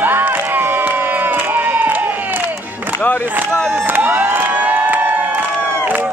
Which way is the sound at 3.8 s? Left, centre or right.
Right.